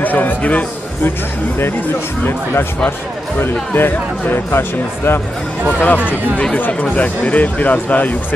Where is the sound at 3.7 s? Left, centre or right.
Left.